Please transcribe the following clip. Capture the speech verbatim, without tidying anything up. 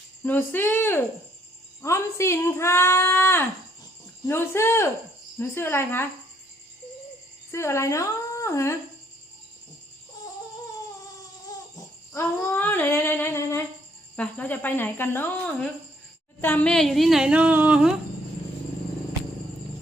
หนูซื่อ ออมสินค่ะ หนูซื่อหนูซื่ออะไรคะ ซื่ออะไรเนาะฮะ อ๋อไหนไหนไหนไหนไหนไหนไปเราจะไปไหนกันเนาะฮะ ตามแม่อยู่ที่ไหนเนาะฮะ